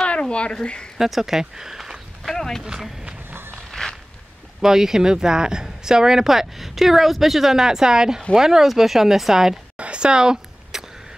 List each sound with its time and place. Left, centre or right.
0.0 s speech: left
0.9 s speech: centre
2.2 s speech: centre
2.6 s speech: centre
3.3 s walk: right
3.5 s walk: centre
4.6 s speech: centre
9.8 s a sound: right